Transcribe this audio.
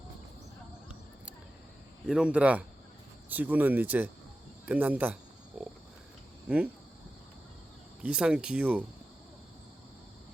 이놈들아, 지구는 이제 끝난다. 응? 이상기후.